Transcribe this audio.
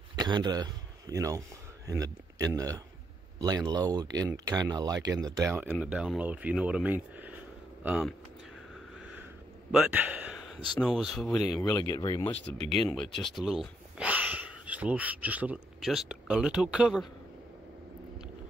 Kind of, you know, in the laying low, and kind of like in the down low, if you know what I mean. But the snow was, we didn't really get very much to begin with, just a little cover.